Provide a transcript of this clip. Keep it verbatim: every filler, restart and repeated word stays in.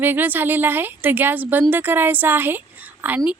वेगळं झालेलं आहे. तर गॅस बंद करायचा आहे आणि.